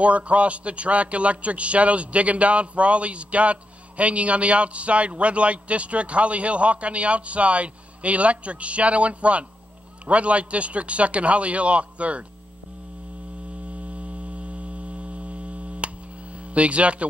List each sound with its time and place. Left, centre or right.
0.0 s a man's voice: right
13.7 s hum: right
16.4 s speech: right